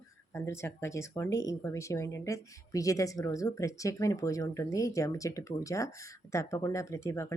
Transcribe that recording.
అందరూ చక్కగా చేసుకోండి. ఇంకో విషయం ఏంటంటే విజయదశమి రోజు ప్రత్యేకమైన పూజ ఉంటుంది, జమ్మి చెట్టు పూజ. తప్పకుండా ప్రతి ఒక్కళ్ళు.